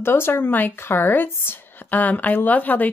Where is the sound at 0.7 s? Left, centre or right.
Left.